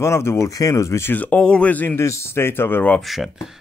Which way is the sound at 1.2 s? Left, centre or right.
Centre.